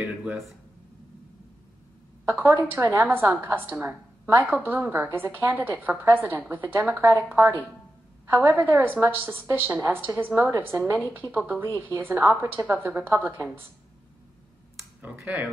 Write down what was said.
With. According to an Amazon customer, Michael Bloomberg is a candidate for president with the Democratic Party. However, there is much suspicion as to his motives and many people believe he is an operative of the Republicans. Okay.